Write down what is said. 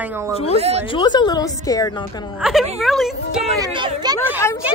Jules a little scared, not gonna lie. I'm really scared. Look, I'm